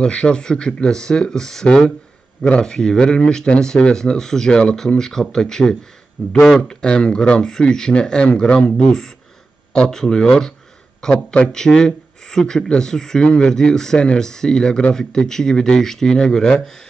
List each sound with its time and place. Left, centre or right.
0.0 s speech: left
9.8 s a man's voice: centre